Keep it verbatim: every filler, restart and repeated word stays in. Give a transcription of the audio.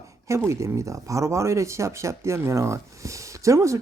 회복이 됩니다. 바로바로 이렇게 시합 시합 뛰면은 젊었을.